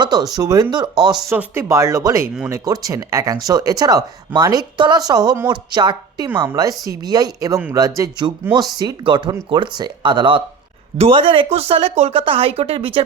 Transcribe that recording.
ফলত শুভেন্দুর অস্বস্তি বাড়ল বলেই মনে করছেন একাংশ। এছাড়াও মানিকতলা সহ মোট 4টি মামলায় সিবিআই এবং রাজ্যে যুগ্ম সিট গঠন করেছে আদালত। 2021 সালে কলকাতা হাইকোর্টের বিচার।